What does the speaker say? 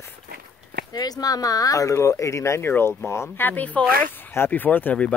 There's Mama. Our little 89-year-old mom. Happy 4th. Happy 4th, everybody.